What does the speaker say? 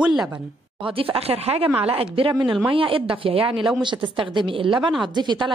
واللبن. وهضيف آخر حاجة معلقه كبيرة من المية الدافيه، يعني لو مش هتستخدمي اللبن هتضيفي 3.